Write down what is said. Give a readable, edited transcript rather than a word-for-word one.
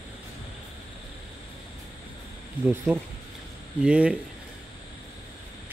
दोस्तों ये।